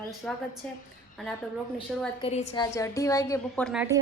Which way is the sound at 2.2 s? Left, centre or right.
Left.